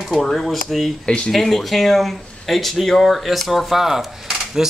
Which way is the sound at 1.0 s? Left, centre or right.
Left.